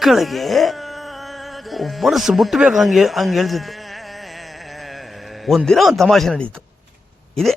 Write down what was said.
ಮಕ್ಕಳಿಗೆ ಮನಸ್ಸು ಮುಟ್ಟಬೇಕು ಹಂಗೆ ಹಂಗೆ ಹೇಳ್ತಿದ್ರು. ಒಂದಿನ ಒಂದು ತಮಾಷೆ ನಡೀತು. ಇದೇ.